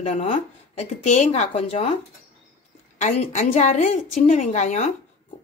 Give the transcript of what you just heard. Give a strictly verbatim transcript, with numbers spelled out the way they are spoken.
அதுக்கு தேங்காய் கொஞ்சம், அஞ் அஞ்சாறு சின்ன வெங்காயம்.